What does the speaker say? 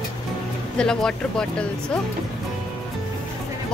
ಇದೆಲ್ಲ water bottles.